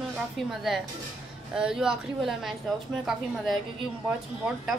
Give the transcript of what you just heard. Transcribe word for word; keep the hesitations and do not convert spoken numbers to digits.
काफ़ी मज़ा आया। जो आखिरी वाला मैच था उसमें काफ़ी मज़ा आया क्योंकि बहुत बहुत टफ।